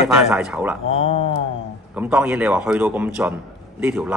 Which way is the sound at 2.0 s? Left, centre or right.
Centre.